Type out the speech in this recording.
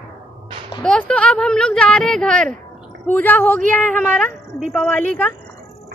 दोस्तों अब हम लोग जा रहे हैं घर, पूजा हो गया है हमारा दीपावली का।